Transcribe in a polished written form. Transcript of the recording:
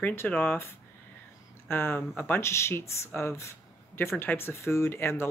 Printed off a bunch of sheets of different types of food and the